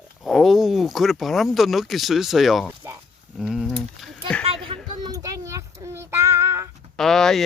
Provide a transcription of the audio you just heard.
어우, 그래 바람도 느낄 수 있어요. 네. 이제까지 한꿈농장이었습니다. 아, 예.